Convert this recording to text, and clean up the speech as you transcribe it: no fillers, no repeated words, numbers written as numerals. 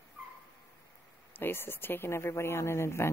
Lace is taking everybody on an adventure.